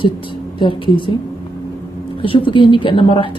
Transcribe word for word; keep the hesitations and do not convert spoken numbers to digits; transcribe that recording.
تركيزي. أشوفك هني كأنما راح.